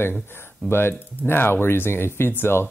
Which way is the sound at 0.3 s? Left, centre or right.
Left.